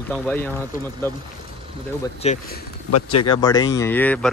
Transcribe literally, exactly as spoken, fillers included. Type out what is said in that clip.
हूँ भाई यहाँ तो मतलब देखो बच्चे बच्चे क्या बड़े ही हैं ये।